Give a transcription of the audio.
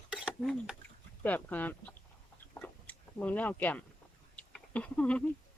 แซ่บขนาด มึงแนวแก้ม